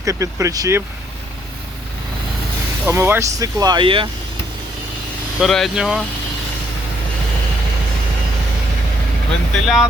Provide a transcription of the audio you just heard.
Під причіп. Омивач стекла є переднього. Вентилятор.